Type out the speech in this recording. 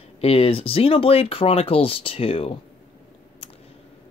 Is Xenoblade Chronicles 2.